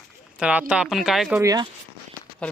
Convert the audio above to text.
तर आता आपण काय करूया? तर.